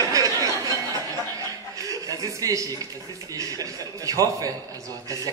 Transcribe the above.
Das ist wichtig, das ist wichtig. Ich hoffe, also, dass ihr